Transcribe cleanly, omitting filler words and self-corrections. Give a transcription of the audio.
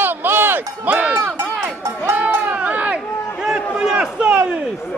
Мамай! Мамай! Мамай! Де твоя совість?